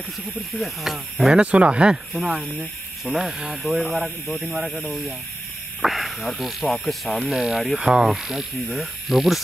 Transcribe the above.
किसी को ऊपर? हाँ। मैंने सुना है। सुना है हमने। सुना है? हाँ, दो तीन बार कट हो गया। यार दोस्तों आपके सामने है यार ये। हाँ। क्या चीज है। बिल्कुल।